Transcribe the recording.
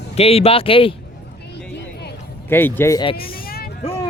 K ba? K? KJX.